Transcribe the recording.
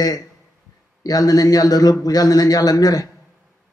Yàlla na leen Yàlla rëbb, yàlla na leen Yàlla mere.